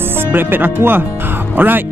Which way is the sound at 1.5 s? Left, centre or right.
Right.